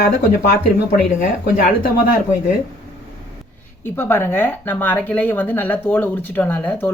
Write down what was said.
அதை கொஞ்சம் பார்த்து ரிமூவ் பண்ணிவிடுங்க. கொஞ்சம் அழுத்தமாக தான் இருக்கும் இது. இப்போ பாருங்கள், நம்ம அரை கிலோயை வந்து நல்லா தோலை உரிச்சிட்டோம்னால தோல்.